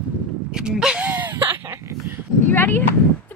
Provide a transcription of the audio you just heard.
You ready to